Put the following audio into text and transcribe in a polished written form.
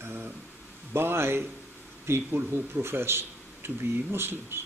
by people who profess to be Muslims.